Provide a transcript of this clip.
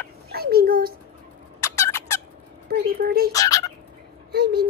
Hi, Mingles. Birdie, birdie. Hi, Mingles.